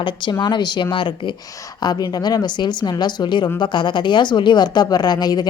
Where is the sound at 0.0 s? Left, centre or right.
Left.